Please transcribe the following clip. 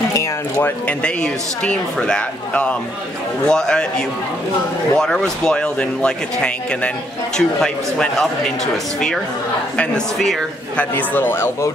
And they used steam for that. Water was boiled in like a tank, and then two pipes went up into a sphere, and the sphere had these little elbow